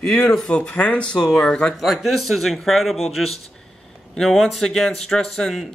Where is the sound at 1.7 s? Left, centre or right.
Centre.